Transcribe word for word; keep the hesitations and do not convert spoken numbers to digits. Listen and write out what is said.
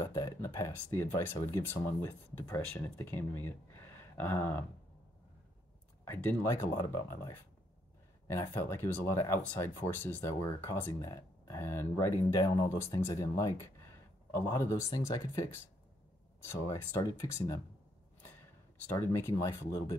About that in the past, the advice I would give someone with depression if they came to me. Um, I didn't like a lot about my life, and I felt like it was a lot of outside forces that were causing that. And writing down all those things I didn't like, a lot of those things I could fix. So I started fixing them. Started making life a little bit